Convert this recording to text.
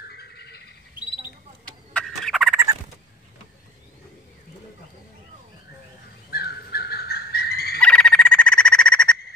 (no speech)